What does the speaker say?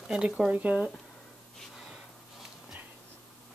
And a Corey cat.